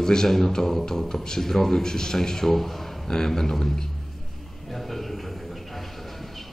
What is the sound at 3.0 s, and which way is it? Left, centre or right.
Speech, centre.